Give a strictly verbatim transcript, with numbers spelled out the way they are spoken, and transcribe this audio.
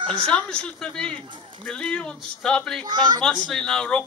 Ali zamislite vi milijun stabljika maslina u roku.